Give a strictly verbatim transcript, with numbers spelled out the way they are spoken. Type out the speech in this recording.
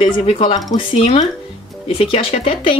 Adesivo e colar por cima. Esse aqui eu acho que até tem.